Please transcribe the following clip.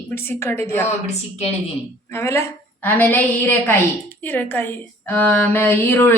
ಬಿಡಿಸಿಕೊಂಡಿದ್ಯಾ? ಬಿಡಿಸಿಕೊಂಡಿದ್ದೀನಿ. ಆಮೇಲೆ? ಆಮೇಲೆ ಹೀರೆಕಾಯಿ. ಹೀರೆಕಾಯಿ. ಆಮೇಲೆ ಈರುಳ್ಳಿ.